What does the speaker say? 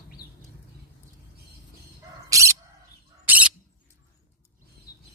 (no speech)